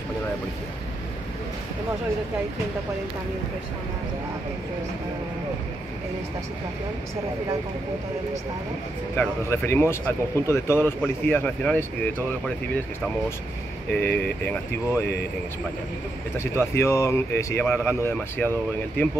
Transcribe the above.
Española de Policía. Hemos oído que hay 140.000 personas, agentes en esta situación. ¿Se refiere al conjunto del Estado? Claro, nos referimos al conjunto de todos los policías nacionales y de todos los guardias civiles que estamos en activo en España. Esta situación se lleva alargando demasiado en el tiempo.